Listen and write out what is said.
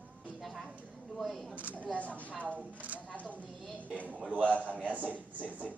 นะคะด้วยเรือสำเภานะคะตรงนี้ เองผมไม่รู้ว่าครั้งนี้สิทธิ์